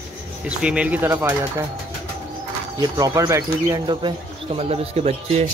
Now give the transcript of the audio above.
इस फीमेल की तरफ आ जाता है, ये प्रॉपर बैठी हुई है अंडों पे, इसका मतलब इसके बच्चे।